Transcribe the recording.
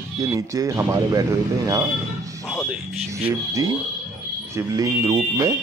के नीचे हमारे बैठे हुए थे यहाँ शिव जी शिवलिंग रूप में।